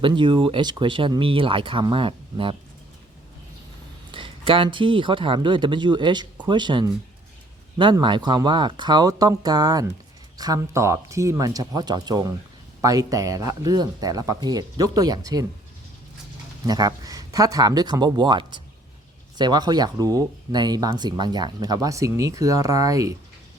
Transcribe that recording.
WH question มีหลายคำมากนะครับ การที่เขาถามด้วย WH question นั่นหมายความว่าเขาต้องการคำตอบที่มันเฉพาะเจาะจงไปแต่ละเรื่องแต่ละประเภท ยกตัวอย่างเช่นนะครับ ถ้าถามด้วยคำว่า what แสดงว่าเขาอยากรู้ในบางสิ่งบางอย่างใช่ไหมครับว่าสิ่งนี้คืออะไร